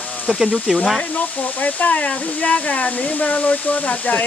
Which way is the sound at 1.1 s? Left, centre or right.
Left.